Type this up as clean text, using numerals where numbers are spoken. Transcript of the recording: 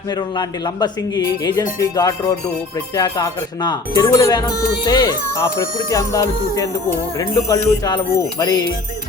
కాశ్మీరం లాంటి Lambasingi agency ghat road ప్రత్యేక ఆకర్షణ. చెరువుల వేనం చూస్తే ఆ ప్రకృతి అందాలు చూసేందుకు రెండు కళ్ళు చాలవు. మరి.